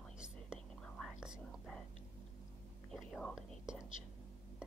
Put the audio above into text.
Really soothing and relaxing, but if you hold any tension,